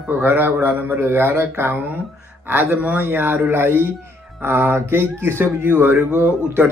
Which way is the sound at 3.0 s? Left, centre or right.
Right.